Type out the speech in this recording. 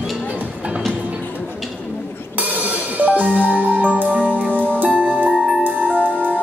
(no speech)